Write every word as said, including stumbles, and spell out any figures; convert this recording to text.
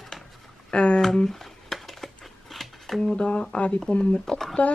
Um, og da er vi på nummer åtte.